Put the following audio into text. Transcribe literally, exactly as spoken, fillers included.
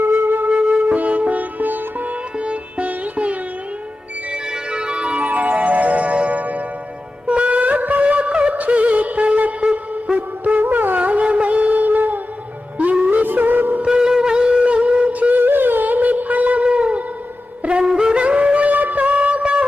మాటలకు చేతలకు పొత్తు మాయమైన ఎన్ని సూక్తులు వల్లించి ఏమి ఫలము? రంగు రంగులతో.